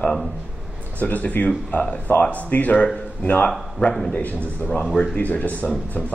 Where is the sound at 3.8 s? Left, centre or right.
Centre.